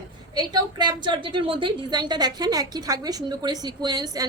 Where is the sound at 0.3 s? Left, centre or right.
Centre.